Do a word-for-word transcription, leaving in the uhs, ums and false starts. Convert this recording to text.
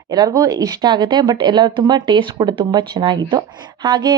ಎಲ್ಲರಿಗೂ ಇಷ್ಟ ಆಗುತ್ತೆ. ಬಟ್ ಎಲ್ಲರೂ ತುಂಬ ಟೇಸ್ಟ್ ಕೂಡ ತುಂಬ ಚೆನ್ನಾಗಿತ್ತು. ಹಾಗೆ.